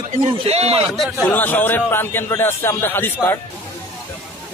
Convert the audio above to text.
পুরুষ। খুলনা শহরের প্রাণ কেন্দ্রটা আসছে আমাদের হাদিস পার্ক।